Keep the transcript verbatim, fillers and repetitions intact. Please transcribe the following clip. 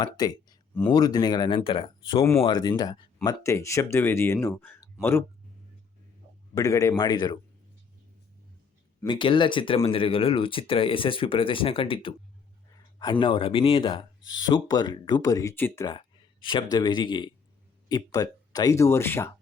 ಮತ್ತೆ ಮೂರು ದಿನಗಳ ನಂತರ ಸೋಮವಾರದಿಂದ ಮತ್ತೆ ಶಬ್ದವೇದಿಯನ್ನು ಮರು ಬಿಡುಗಡೆ ಮಾಡಿದರು. ಮಿಕ್ಕೆಲ್ಲ ಚಿತ್ರಮಂದಿರಗಳಲ್ಲೂ ಚಿತ್ರ ಯಶಸ್ವಿ ಪ್ರದರ್ಶನ ಕಂಡಿತು. ಅಣ್ಣವರ ಅಭಿನಯದ super duper hit ಚಿತ್ರ ಶಬ್ದವೇದಿಗೆ ಇಪ್ಪತ್ತೈದು ವರ್ಷ.